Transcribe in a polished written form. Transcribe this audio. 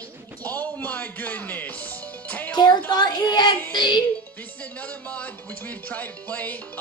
Oh my goodness. Tails.exe. This is another mod which we've tried to play.